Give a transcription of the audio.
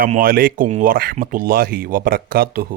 അലൈക്കും വറഹ്മത്തുള്ളാഹി വബറകാതുഹു.